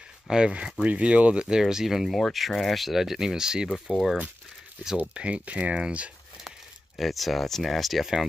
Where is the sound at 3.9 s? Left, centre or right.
Right.